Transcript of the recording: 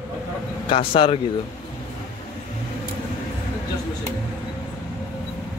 Kasar gitu.